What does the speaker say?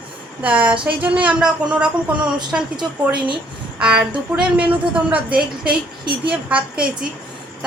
সেই জন্যই আমরা কোনো রকম কোনো অনুষ্ঠান কিছু করিনি। আর দুপুরের মেনু তো তোমরা দেখলেই, কী দিয়ে ভাত খেয়েছি।